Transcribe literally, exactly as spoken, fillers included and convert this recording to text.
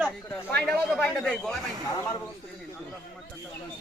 পাইন্ডা তো পাইন্ডা দেই গলায় পাইন্ডা।